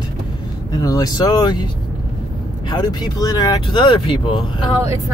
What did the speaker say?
And I'm like, so how do people interact with other people? Oh, it's